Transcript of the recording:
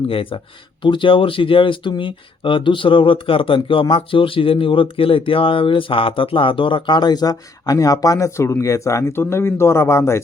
घ्यायचा. पुढच्या वर्षी ज्यावेळेस तुम्ही दुसरं व्रत करता किंवा मागच्या वर्षी ज्यांनी व्रत केलं आहे त्यावेळेस हा हातातला हा दोरा काढायचा आणि हा पाण्यात सोडून घ्यायचा आणि तो नवीन दोरा बांधायचा.